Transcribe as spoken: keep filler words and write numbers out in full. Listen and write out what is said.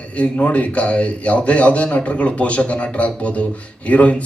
ಈಗ ನೋಡಿ, ಕ ಯಾವುದೇ ಯಾವುದೇ ನಟರುಗಳು, ಪೋಷಕ ನಟರಾಗ್ಬೋದು, ಹೀರೋಯಿನ್ಸ್.